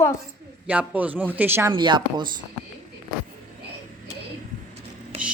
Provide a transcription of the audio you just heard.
Yapboz. Muhteşem bir yapboz.